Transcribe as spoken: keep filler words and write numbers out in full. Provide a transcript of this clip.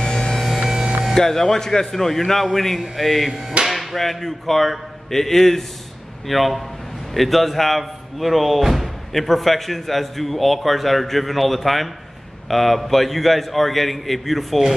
Guys, I want you guys to know you're not winning a brand, brand new car. It is, you know, it does have little imperfections, as do all cars that are driven all the time. Uh, but you guys are getting a beautiful